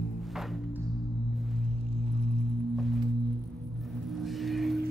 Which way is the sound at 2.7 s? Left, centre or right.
Centre.